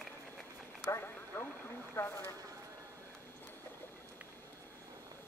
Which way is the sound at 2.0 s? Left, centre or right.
Left.